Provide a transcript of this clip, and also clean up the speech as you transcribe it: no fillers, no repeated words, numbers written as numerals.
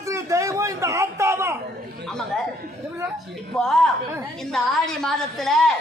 தெய்வம் இந்த ஆத்தாவா? ஆமாங்க. இப்போ இந்த ஆடி மாதத்துல.